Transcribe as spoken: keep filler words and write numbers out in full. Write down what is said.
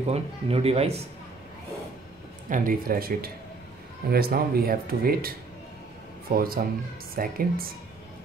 On new device and refresh it. And guys, now we have to wait for some seconds.